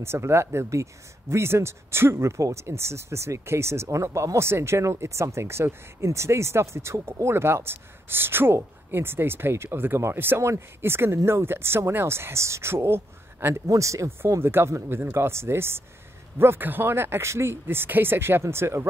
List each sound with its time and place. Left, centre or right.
0.0 s speech: right
13.7 s speech: right